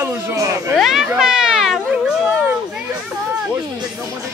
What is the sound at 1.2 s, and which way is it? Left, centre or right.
Children playing, centre.